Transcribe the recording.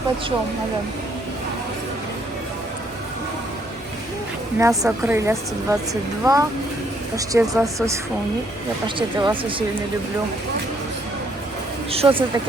Почем, Ален? Мясо крылья 122, паштет лосось, фу, ні, я паштет лососів не люблю. Що це таке?